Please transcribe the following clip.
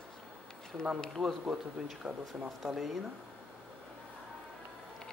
Adicionamos duas gotas do indicador fenolftaleína.